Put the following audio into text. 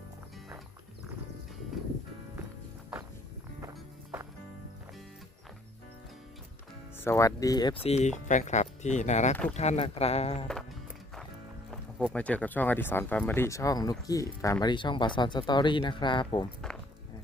สวัสดี FC แฟนคลับที่น่ารักทุกท่านนะครับ มาพบมาเจอกับช่องอดิสรแฟมิลี่ช่องนุกกี้แฟมิลี่ช่องบาซอนสตอรี่นะครับผม